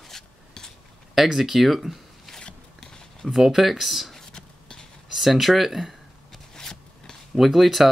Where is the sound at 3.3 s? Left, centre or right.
Centre.